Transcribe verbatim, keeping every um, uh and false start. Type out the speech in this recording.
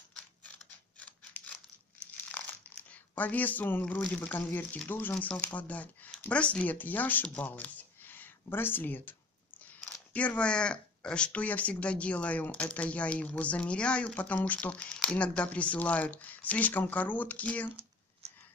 По весу он вроде бы конвертик должен совпадать. Браслет, я ошибалась. Браслет. Первое, что я всегда делаю, это я его замеряю, потому что иногда присылают слишком короткие.